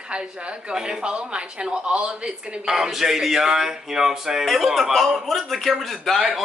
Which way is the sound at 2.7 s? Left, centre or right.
Centre.